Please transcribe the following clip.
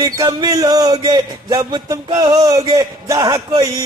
कब मिलोगे जब तुम कहोगे जहाँ कोई।